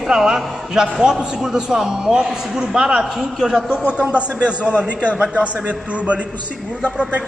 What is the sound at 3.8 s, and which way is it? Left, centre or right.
A man's voice, right.